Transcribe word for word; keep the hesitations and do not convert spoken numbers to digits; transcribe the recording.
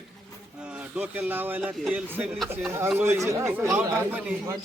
अं, डोक्याला लावायला तेल सगळीच सोय आहे. पावडर पण आहे.